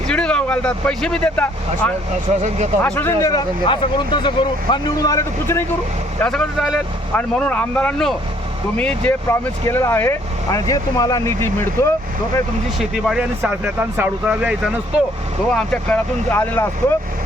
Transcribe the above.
खिचडी खाऊ घालतात, पैसे बी देतात. आश्वासन देतात. आश्वासन देतात, असं करून तसं करू आणि निवडून आले तर कुछ नाही करू, असं कसं चालेल? आणि म्हणून आमदारांनो, तुम्ही जे प्रॉमिस केलेलं आहे आणि जे तुम्हाला निधी मिळतो तो काही तुमची शेतीबाडी आणि सासऱ्याचा आणि साडूचा व्यायचा नसतो, तो आमच्या करातून आलेला असतो.